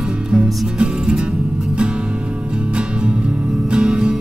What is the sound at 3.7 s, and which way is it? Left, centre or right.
Music, centre.